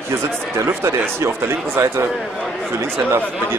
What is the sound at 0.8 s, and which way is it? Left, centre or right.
A man's voice, right.